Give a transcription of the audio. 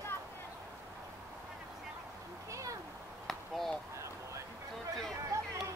Ball. 2-2.